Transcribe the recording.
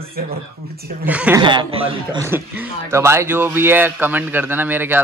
तो भाई जो भी है कमेंट कर देना मेरे ख्याल।